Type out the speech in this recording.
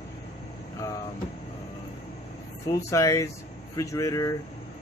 Full-size refrigerator.